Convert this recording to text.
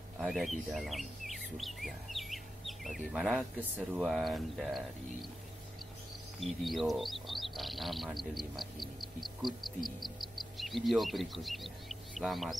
Ada di dalam surga. Bagaimana keseruan dari video tanaman delima ini? Ikuti video berikutnya. Selamat.